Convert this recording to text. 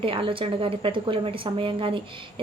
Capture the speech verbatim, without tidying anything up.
ఆలోచనలు కానీ, ప్రతికూలమైన సమయం కానీ.